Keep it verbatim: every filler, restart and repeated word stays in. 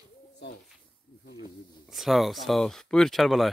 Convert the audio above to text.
Sağ ol. Sağ ol, sağ ol. Buyur Kərbəlayı.